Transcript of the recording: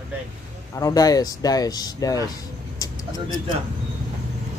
Anodize, dice, dice.